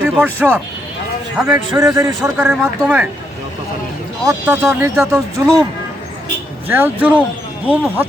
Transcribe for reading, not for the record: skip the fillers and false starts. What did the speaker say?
বৎসর সাবেক স্বৈরাচারী সরকারের মাধ্যমে অত্যাচার, নির্যাতন, জুলুম, জেল জুলুম, গুম, হত্যা।